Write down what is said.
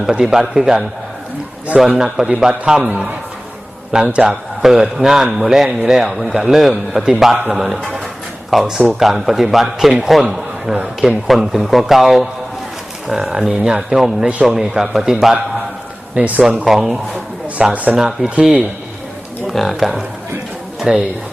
ปฏิบัติคือกัน ส่วนนักปฏิบัติธรรม หลังจากเปิดงานมื้อแลงนี้แล้ว มันก็เริ่มปฏิบัติแล้วบัดนี้ เข้าสู่การปฏิบัติเข้มข้น เข้มข้นขึ้นกว่าเก่า อันนี้ญาติโยมในช่วงนี้ก็ปฏิบัติในส่วนของศาสนพิธี ก็ได้